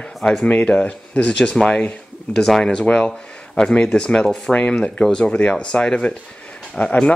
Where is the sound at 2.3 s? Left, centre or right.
Centre.